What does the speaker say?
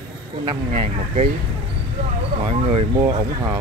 Có 5.000 một ký. Mọi người mua ủng hộ.